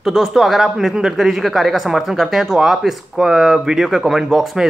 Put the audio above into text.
तो दोस्तों, अगर आप नितिन गडकरी जी के कार्य का समर्थन करते हैं तो आप इस वीडियो के कमेंट बॉक्स में।